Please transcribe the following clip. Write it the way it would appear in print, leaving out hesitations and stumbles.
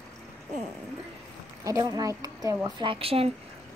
I don't like the reflection.